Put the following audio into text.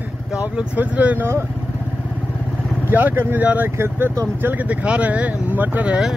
तो आप लोग सोच रहे हैं ना क्या करने जा रहा है खेत पे, तो हम चल के दिखा रहे हैं। मटर है।